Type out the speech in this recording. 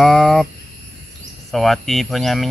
บ สวัสดีพ่อใหญ่แม่